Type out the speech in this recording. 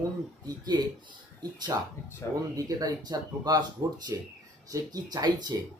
কোন দিকে ইচ্ছা, কোন দিকে তার ইচ্ছার প্রকাশ ঘটছে, সে কি চাইছে।